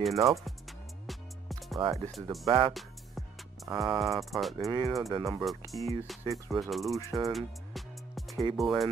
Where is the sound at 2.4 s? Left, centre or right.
Right.